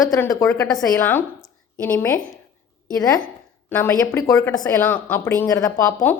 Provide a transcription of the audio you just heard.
22 கொழுக்கட்டை செய்யலாம். இனிமே இதை நம்ம எப்படி கொழுக்கட்டை செய்யலாம் அப்படிங்கிறத பார்ப்போம்.